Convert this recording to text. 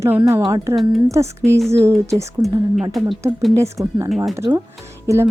ఉన్న వాటర్ అంతా స్క్వీజ్ చేసుకుంటున్నాను అనమాట. మొత్తం పిండేసుకుంటున్నాను వాటరు. ఇలా.